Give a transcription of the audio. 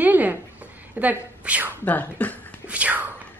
И так, Да.